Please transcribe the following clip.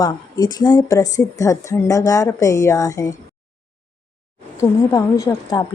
इथलं हे प्रसिद्ध थंडगार पेय आहे. तुम्ही पाहू शकता.